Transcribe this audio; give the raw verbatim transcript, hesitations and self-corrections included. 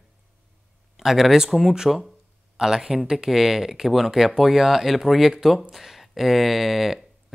Agradezco mucho a la gente que, que, bueno, que apoya el proyecto. Eh,